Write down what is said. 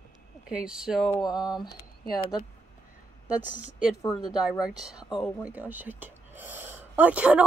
Okay, so, yeah, that's it for the direct. Oh my gosh, I cannot.